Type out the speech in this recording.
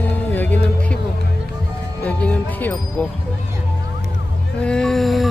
여기는 피고 여기는 피 없고.